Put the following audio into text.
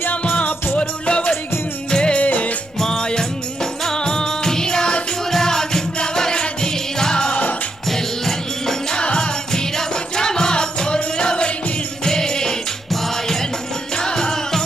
మా పోరుల ఒరిగిందే మాయన్న. వీరాశూర విప్లవ రణధీరా ఎల్లన్న వీర ఉద్యమ పోరుల ఒరిగిందే మాయన్న.